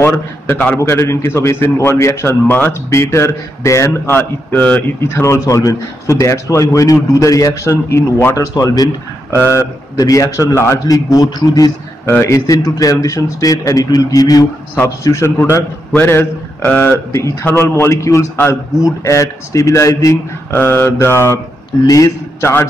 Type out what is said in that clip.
Or the carbocation in case of SN1 reaction much better than ethanol solvent. So that's why when you do the reaction in water solvent, the reaction largely go through this SN2 transition state and it will give you substitution product, whereas the ethanol molecules are good at stabilizing the less charge.